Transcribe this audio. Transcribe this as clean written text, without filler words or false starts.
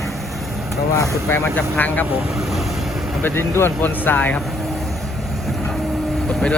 เพราะว่าขุดไปมันจะพังครับผม มันเป็นดินด้วนปนทรายครับ ขุดไปด้วย